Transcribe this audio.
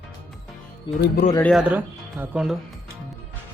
ಇವರಿಬ್ಬರು ರೆಡಿ ಆದರು ಹಾಕೊಂಡು.